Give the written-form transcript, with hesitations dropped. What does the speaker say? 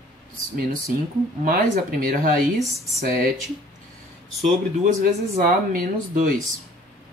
Menos 5, mais a primeira raiz, 7, sobre 2 vezes a menos 2.